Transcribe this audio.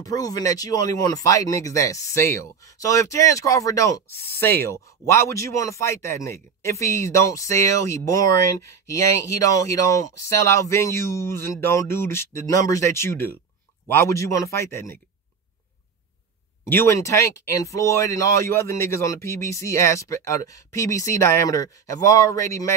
Proven that you only want to fight niggas that sell. So if Terence Crawford don't sell, why would you want to fight that nigga? If he don't sell, he boring, he don't sell out venues and don't do the numbers that you do. Why would you want to fight that nigga? You and Tank and Floyd and all you other niggas on the PBC aspect, PBC diameter have already made.